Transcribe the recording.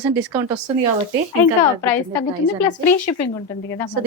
Discount వస్తుంది కాబట్టి. ఇంకా ప్రైస్ తగ్గుతుంది, plus free shipping ఉంటుంది కదా. సో.